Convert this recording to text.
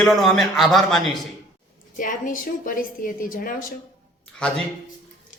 અમે આભાર માનીએ છીએ. જે આજની શું પરિસ્થિતિ હતી, જણાવશો? હાજી.